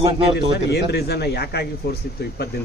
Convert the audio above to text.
ಏನ್ ರೀಸನ್, ಯಾಕಾಗಿ ಫೋರ್ಸ್ ಇತ್ತು 20 ದಿನ?